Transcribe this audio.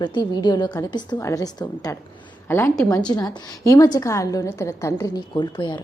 ప్రతి వీడియోలో కనిపిస్తూ అలరిస్తూ ఉంటాడు. అలాంటి మంజునాథ్ ఈ మధ్య కాలంలోనే తన తండ్రిని కోల్పోయారు.